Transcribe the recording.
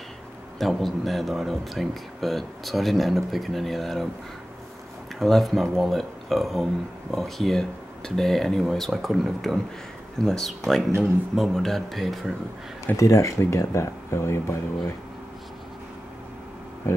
That wasn't there though, I don't think, but so I didn't end up picking any of that up. I left my wallet at home, or here today anyway, so I couldn't have done unless like mum or dad paid for it. I did actually get that earlier, by the way. I